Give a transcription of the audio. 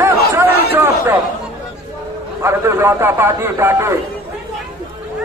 ভারতীয় জনতা পার্টি ডাকে।